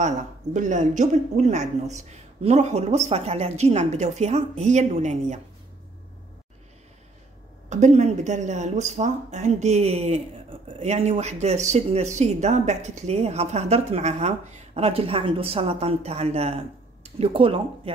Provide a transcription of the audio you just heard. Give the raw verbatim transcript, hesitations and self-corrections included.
Voilà، بالجبن والمعدنوس. نروحوا للوصفه تاع العجينة نبداو فيها، هي الأولانية. قبل ما نبدا الوصفة عندي يعني واحد السيدة بعثت لي، هضرت معاها، راجلها عنده سرطان تاع le côlon.